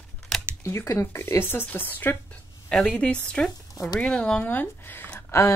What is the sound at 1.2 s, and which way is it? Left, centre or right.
Speech, left.